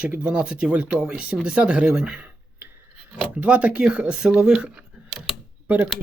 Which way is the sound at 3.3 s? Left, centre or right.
Right.